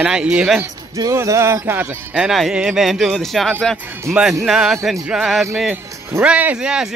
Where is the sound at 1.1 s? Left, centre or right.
Right.